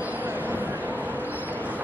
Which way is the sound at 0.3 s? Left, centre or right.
Right.